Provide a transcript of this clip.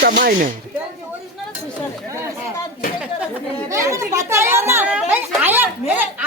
का मायने। बताइए ना भाई, आया मेरे।